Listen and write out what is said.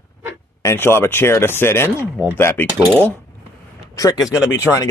And she'll have a chair to sit in. Won't that be cool? Trick is going to be trying to get